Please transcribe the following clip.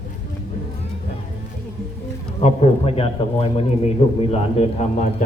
เอาปู่พญาเต่างอย มื้อนี้มีลูกมีหลานเดินทางมาจ